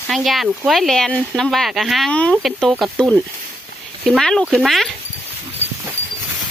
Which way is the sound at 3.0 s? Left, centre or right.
Centre.